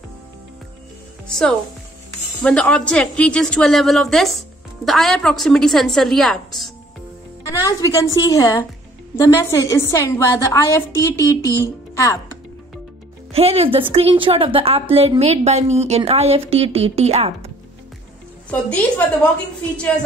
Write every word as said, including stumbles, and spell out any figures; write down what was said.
So, when the object reaches to a level of this, the I R proximity sensor reacts. And as we can see here, the message is sent via the I F T T T app. Here is the screenshot of the applet made by me in I F T T T app. So these were the working features.